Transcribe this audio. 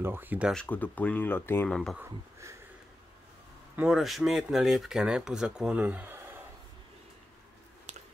Lahko jih daš kot dopolnilo tem, ampak moraš imeti nalepke, ne, po zakonu.